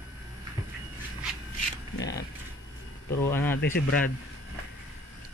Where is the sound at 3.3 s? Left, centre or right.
Centre.